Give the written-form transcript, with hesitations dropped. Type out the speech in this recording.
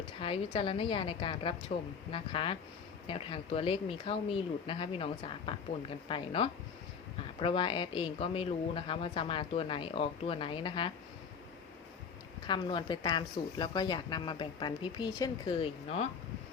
ใช้วิจารณญาณในการรับชมนะคะ แนวทางตัวเลขมีเข้ามีหลุดนะคะ พี่น้องจ๋าปะปนกันไปเนาะ เพราะว่าแอดเองก็ไม่รู้นะคะ ว่าจะมาตัวไหนออกตัวไหนนะคะ คำนวณไปตามสูตรแล้วก็อยากนำมาแบ่งปันพี่ๆเช่นเคยเนาะ